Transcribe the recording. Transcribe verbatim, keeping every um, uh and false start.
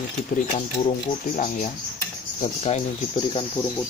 Diberikan burung kutilang ya, ketika ini diberikan burung kutilang.